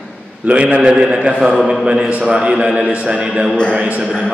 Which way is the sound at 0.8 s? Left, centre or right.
Centre.